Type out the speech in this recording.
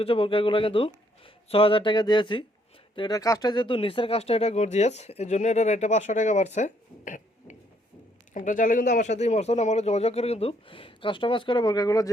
কিছু বোরকাগুলো কিন্তু 6000 টাকা দিয়েছি। তো এটা কাজটা যেহেতু নিচের কাজটা এটা গর্জিয়াস, এই জন্য এটা রেটটা 500 টাকা বাড়ছে। আপনারা চাইলে কিন্তু আমার সাথে হোয়াটসঅ্যাপ নাম্বারে যোগাযোগ করে কিন্তু কাস্টমাইজ করে বোরকাগুলো।